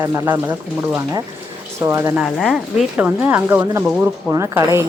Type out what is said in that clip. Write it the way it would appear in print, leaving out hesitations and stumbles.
நல்லா மாதிரி தான் கும்பிடுவாங்க. ஸோ அதனால் வீட்டில் வந்து அங்கே வந்து நம்ம ஊருக்கு போகணுன்னா.